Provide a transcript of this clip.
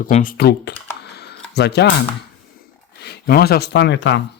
Конструктор. Затягне. І воно ся встане там.